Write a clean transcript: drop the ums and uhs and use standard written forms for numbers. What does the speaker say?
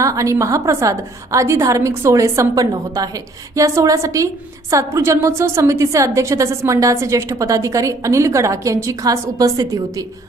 आणि महाप्रसाद आदी धार्मिक सोहळे संपन्न होत आहे. या सोहळ्यासाठी सातपूर जन्मोत्सव समितीचे अध्यक्ष तसेच मंडळाचे ज्येष्ठ पदाधिकारी अनिल गडाख यांची खास उपस्थिती होती.